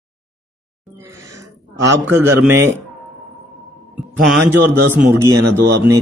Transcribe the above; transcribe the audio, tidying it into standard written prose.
आपका घर में 5 और 10 मुर्गी है ना, तो आपने।